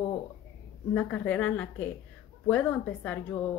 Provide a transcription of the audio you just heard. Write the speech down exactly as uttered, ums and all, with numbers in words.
Una carrera en la que puedo empezar yo.